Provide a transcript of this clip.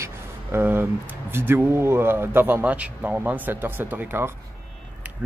Vidéo d'avant-match, normalement 7h, 7h15.